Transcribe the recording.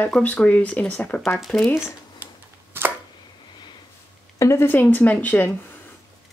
Grub screws in a separate bag, please. Another thing to mention.